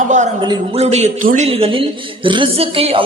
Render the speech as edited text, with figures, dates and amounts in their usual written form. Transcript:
வியாபாரங்களில், உங்களுடைய தொழில்களில் ரிஸ்கை.